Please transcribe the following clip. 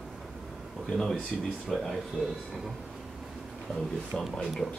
Okay, now we see this right eye first. I will get some eye drops.